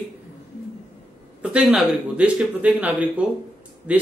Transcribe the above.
प्रत्येक नागरिक को, देश के प्रत्येक नागरिक को।